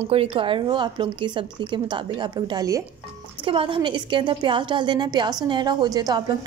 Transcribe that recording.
को रिक्वायर हो आप लोगों की सब्ज़ी के मुताबिक आप लोग डालिए। उसके बाद हमने इसके अंदर प्याज डाल देना है। प्याज सुनहरा हो जाए तो आप लोग।